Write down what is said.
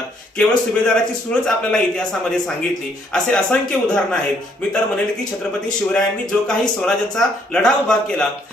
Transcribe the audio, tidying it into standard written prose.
केवळ सुभेदाराची सूनच आपल्याला इतिहासामध्ये सांगितली. असे असंख्य उदाहरणं आहेत. मी तर म्हणेल की छत्रपती शिवरायांनी जो काही स्वराज्याचा लढा उभा केला.